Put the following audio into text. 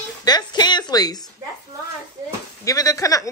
That's Kinsley's. That's mine, sis. Give it to Kanani.